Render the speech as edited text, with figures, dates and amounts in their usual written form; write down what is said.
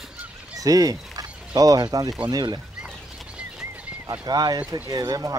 Sí, todos están disponibles. Acá este que vemos.